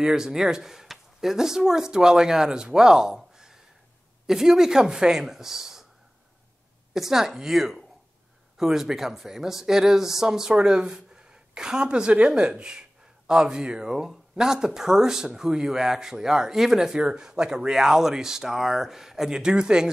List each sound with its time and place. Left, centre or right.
0.0 s speech: centre
6.9 s speech: centre